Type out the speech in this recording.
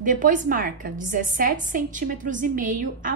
Depois marca 17,5 centímetros a